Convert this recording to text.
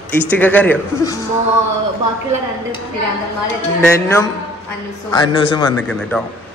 ഇഷ്ടിക്കറിയോ? ബാക്കിയുള്ള രണ്ട് പിരാന്തന്മാരെ നെന്നും അന്നൂസും വന്നിക്കുന്നു കേട്ടോ.